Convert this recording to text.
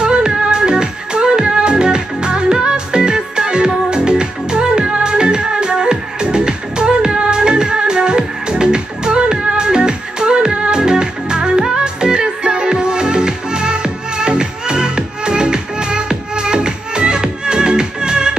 Ooh, na, na, ooh, na, na. I'm lost in Istanbul. Ooh, na, na, na, na. Ooh, na, na, na, na. Ooh, na, na, ooh, na, na. I'm lost in Istanbul.